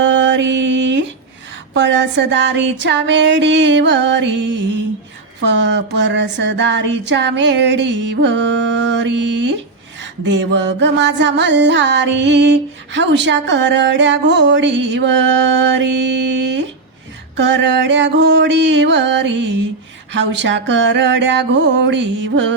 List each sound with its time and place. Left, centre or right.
0.0 s mantra: right
1.7 s music: right